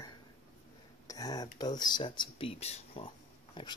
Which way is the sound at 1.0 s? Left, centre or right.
Centre.